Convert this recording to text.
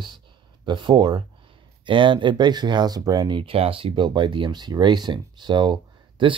Before, and it basically has a brand new chassis built by DMC Racing. So this